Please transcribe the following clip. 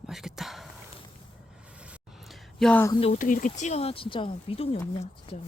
맛있겠다. 야, 근데 어떻게 이렇게 찌가 진짜 미동이 없냐, 진짜.